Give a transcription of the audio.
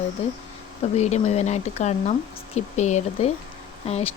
അപ്പോൾ വീഡിയോ മുഴുവനായിട്ട് കാണണം, സ്കിപ്പ് ചെയ്യരുത്.